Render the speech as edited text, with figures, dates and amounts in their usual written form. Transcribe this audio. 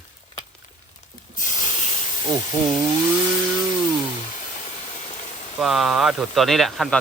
โอ้โห ป๊าดโถ ตอนนี้แหละขั้นตอน